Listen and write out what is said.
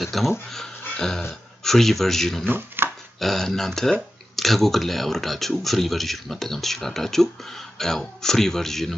የምጠቀመው free version ኑ ነው። እናንተ ከጉግል ላይ አውርዳችሁ free version መጠቀም ትችላላችሁ። ያው free version።